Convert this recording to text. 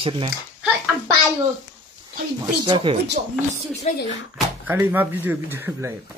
बिसोरनो। है आं बायो। खालि भिडिअ भिडिअ मिसिंसो रायजायो। खालि मा भिडिअ भिडिअ बेलाय।